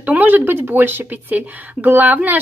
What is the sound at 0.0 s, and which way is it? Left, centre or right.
Speech, right.